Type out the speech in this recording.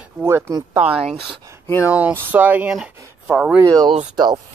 With and things, you know what I'm saying? For reals though.